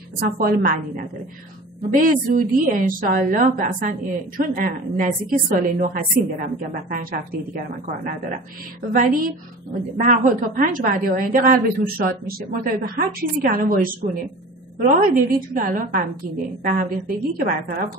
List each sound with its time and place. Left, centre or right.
0.2 s a woman's voice: right